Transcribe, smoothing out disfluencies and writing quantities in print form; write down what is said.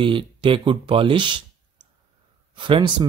Teakwood polish. Friends,